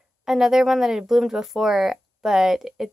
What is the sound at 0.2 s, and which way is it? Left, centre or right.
A woman's voice, centre.